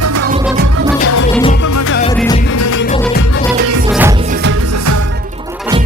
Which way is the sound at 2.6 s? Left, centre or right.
Left.